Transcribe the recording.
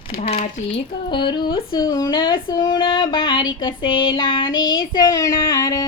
भाची करू सुण सुण बारीक सेला नेसणार.